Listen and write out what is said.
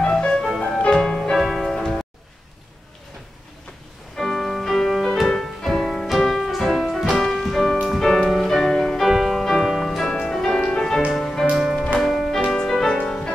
(no speech)